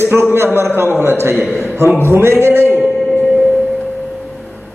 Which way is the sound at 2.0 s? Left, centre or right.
Right.